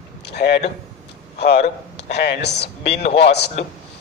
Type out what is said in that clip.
Had her hands been washed?